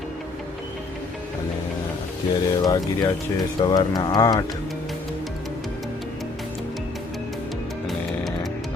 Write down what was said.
અને અત્યારે વાગી રહ્યા છે સવારના 8 અને.